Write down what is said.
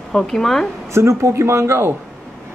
Pokemon? It's a new Pokemon Go.